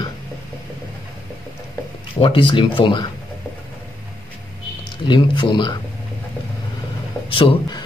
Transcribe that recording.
What is lymphoma? Lymphoma. So